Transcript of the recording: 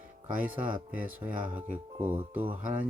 가이사 앞에 서야 하겠고 또 하나님.